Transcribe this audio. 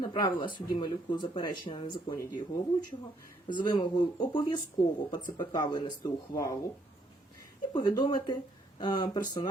Направила судді Малюку заперечення на незаконні дії головуючого з вимогою обов'язково по ЦПК винести ухвалу і повідомити персонально.